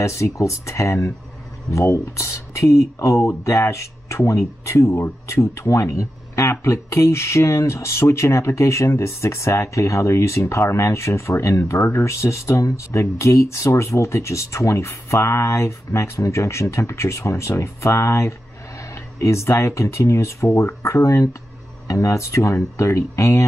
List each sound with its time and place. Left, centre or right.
0.0 s speech: left